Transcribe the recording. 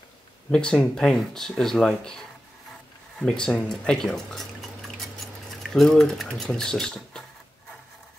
Mixing paint is like mixing egg yolk, fluid and consistent.